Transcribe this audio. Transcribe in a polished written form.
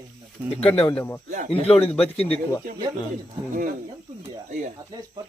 ఇక్కడనే ఉన్నాము. ఇంట్లో ఉండింది బతికింది ఎక్కువ.